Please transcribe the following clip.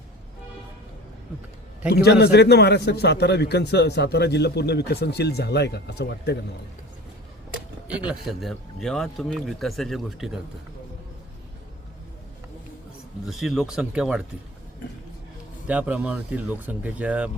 Thank you. तुमच्या नजरेतनं महाराज साहेब, सातारा जिल्हा पूर्ण विकसनशील झालाय का असं वाटतंय का तुम्हाला? एक लक्षात द्या, जेव्हा तुम्ही विकासाच्या गोष्टी करता, जशी लोकसंख्या वाढते त्या प्रमाणात ती लोकसंख्येच्या.